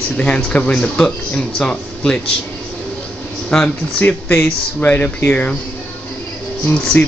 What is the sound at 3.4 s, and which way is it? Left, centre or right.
Speech, centre.